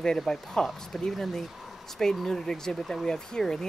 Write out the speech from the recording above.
By pups, but even in the spayed and neutered exhibit that we have here, in the